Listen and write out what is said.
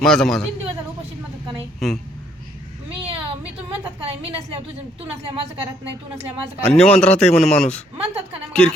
माझा माझा. 3 दिवस झाले उपाशी म्हणतात का नाही? हम्म. मी तुम्ही म्हणतात का नाही, मी नसल्यावर तुझं, तू नसल्या माझं करत नाही, तू नसल्या माझं आणि निवांत राहतंय म्हणे माणूस. म्हणतात का नाही मग?